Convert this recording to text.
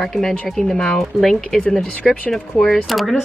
Recommend checking them out. Link is in the description, of course. So we're gonna